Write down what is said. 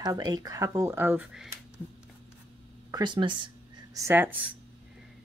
Have a couple of Christmas sets.